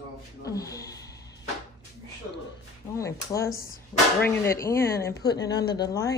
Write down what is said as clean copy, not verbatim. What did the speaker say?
Only plus bringing it in and putting it under the light.